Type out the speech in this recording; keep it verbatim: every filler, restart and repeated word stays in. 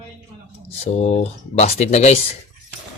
So, busted na guys.